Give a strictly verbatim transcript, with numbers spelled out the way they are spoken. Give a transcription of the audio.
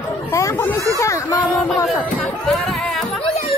Sayang permisi Kak, mau mau merosot.